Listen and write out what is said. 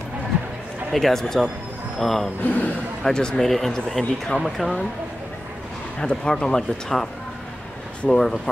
Hey guys, what's up? I just made it into the Indy Comic Con. I had to park on like the top floor of a